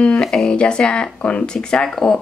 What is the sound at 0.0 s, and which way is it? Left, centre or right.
Speech, left.